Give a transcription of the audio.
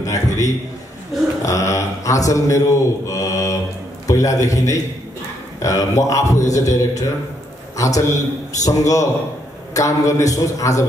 भन्दाखेरि आँचल मेरो पहिलादेखि नै म आफू as a director आँचलसँग काम गर्ने सोच आज।